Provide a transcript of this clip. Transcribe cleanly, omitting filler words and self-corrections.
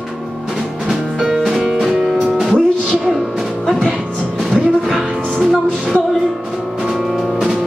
Уезжаем опять привыкать нам, что ли?